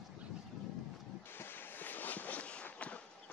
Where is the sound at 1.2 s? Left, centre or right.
Left.